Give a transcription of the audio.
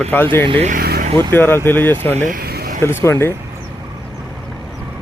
Call చేయండి, పూర్తి వివరాలు తెలియజేసుకోండి, తెలుసుకోండి.